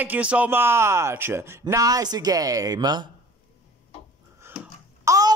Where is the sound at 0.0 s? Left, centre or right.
Centre.